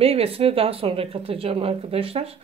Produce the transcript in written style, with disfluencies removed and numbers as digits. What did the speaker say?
Meyvesini daha sonra katacağım arkadaşlar.